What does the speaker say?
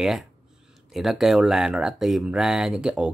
á, thì nó kêu là nó đã tìm ra những cái ổ.